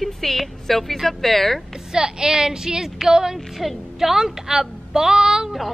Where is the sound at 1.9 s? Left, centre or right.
Centre.